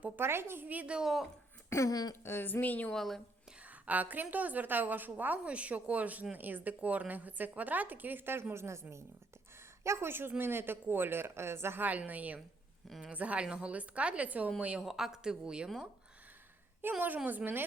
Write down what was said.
Попередніх відео змінювали. А крім того, звертаю вашу увагу, що кожен із декорних цих квадратиків, їх теж можна змінювати. Я хочу змінити колір загального листка, для цього ми його активуємо і можемо змінити.